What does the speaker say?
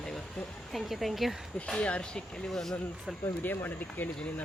ಇವತ್ತು. Thank you, thank you. ಖುಷಿ ಹರ್ಷಿಕೆಯಲ್ಲಿ ಒಂದೊಂದು ಸ್ವಲ್ಪ ವಿಡಿಯೋ ಮಾಡೋದಕ್ಕೆ ಕೇಳಿದ್ದೀನಿ. ನಾನು.